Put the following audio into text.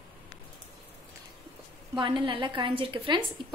வானல் நல்லா காய்ஞ்சிருக்கு ஃப்ரெண்ட்ஸ். இப்போ